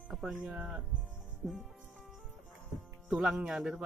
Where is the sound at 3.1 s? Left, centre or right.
Centre.